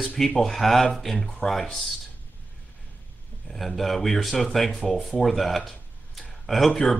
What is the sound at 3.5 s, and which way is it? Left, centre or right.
Speech, centre.